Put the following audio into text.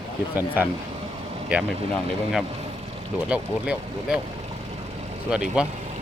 คลิปสั้นๆ แถมให้พี่น้องได้เบิ่งครับ โดดแล้วโดดแล้วโดดแล้ว สวัสดีวะ